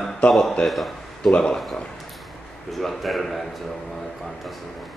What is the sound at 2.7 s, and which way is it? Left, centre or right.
Speech, centre.